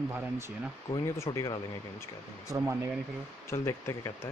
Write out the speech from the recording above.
बाहर आनी चाहिए ना। कोई नहीं, तो छोटी करा देंगे, 1 इंच कह देंगे। थोड़ा मानेगा नहीं फिर वो। चल देखते क्या कहता है।